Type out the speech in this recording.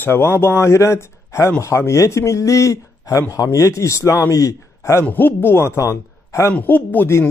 Sevab-ı ahiret, hem hamiyet milli, hem hamiyet İslami, hem hubbu vatan, hem hubbu din.